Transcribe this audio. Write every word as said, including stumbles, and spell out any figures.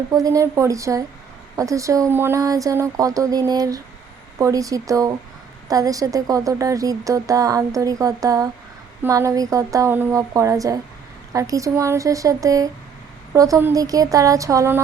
অল্প দিনের পরিচয়, অথচ মনে হয় যেন কত দিনের পরিচিত। তাদের সাথে কতটা হৃদ্যতা, আন্তরিকতা, মানবিকতা অনুভব করা যায়। আর কিছু মানুষের সাথে প্রথম দিকে তারা ছলনা।